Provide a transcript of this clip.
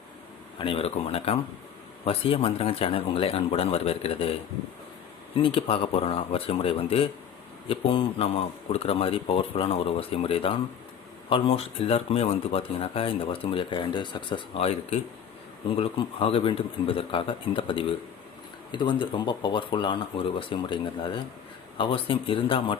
அனைவருக்கும் வணக்கம். வசிய மந்திரங்கள் சேனல் உங்களை அன்புடன் வரவேற்கிறது. இன்றைக்கி பார்க்க போகிறோன்னா வசிய முறை வந்து எப்பவும் நம்ம கொடுக்குற மாதிரி பவர்ஃபுல்லான ஒரு வசிய முறை தான். ஆல்மோஸ்ட் எல்லாருக்குமே வந்து பார்த்திங்கனாக்கா இந்த வசிய முறையை கையாண்டு சக்ஸஸ் ஆகிருக்கு. உங்களுக்கும் ஆக வேண்டும் என்பதற்காக இந்த பதிவு. இது வந்து ரொம்ப பவர்ஃபுல்லான ஒரு வசிய முறைங்கிறதால அவசியம் இருந்தால் மட்டும்.